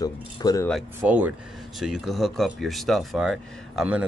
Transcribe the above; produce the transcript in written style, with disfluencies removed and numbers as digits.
So put it like forward so you can hook up your stuff. All right, I'm gonna